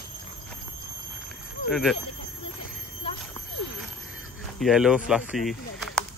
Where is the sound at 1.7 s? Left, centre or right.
Centre.